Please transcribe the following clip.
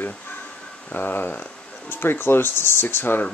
It's pretty close to 600